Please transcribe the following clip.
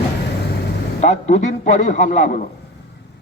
তার দুদিন পরেই হামলা হলো।